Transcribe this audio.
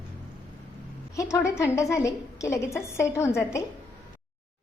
हे थोडे थंड झाले की लगेचच सेट होऊन जाते.